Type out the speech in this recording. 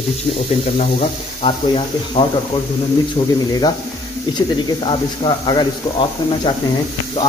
बीच में ओपन करना होगा। आपको यहाँ पे हॉट और कोल्ड दोनों मिक्स होके मिलेगा। इसी तरीके से आप इसका अगर इसको ऑफ करना चाहते हैं तो।